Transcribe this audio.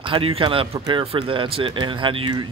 How do you kind of prepare for that, and how do you